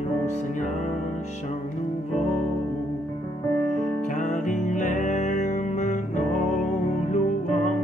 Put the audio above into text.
Au Seigneur un chant nouveau, car il aime nos louanges.